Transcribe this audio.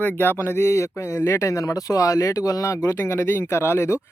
Gap అనేది ఎక్కువ late అయిందనమాట. సో ఆ లేట్ వలన గ్రోతింగ్ అనేది ఇంకా రాలేదు.